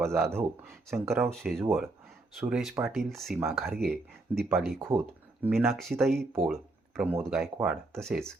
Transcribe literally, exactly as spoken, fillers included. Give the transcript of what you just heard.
जाधव, शंकरराव शेजवळ, सुरेश पाटील, सीमा घारगे, दीपाली खोत, मीनाक्षीताई पोळ, प्रमोद गायकवाड तसेच.